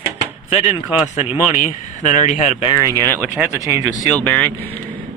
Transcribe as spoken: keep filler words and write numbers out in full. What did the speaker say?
If that didn't cost any money, that already had a bearing in it, which I have to change to a sealed bearing.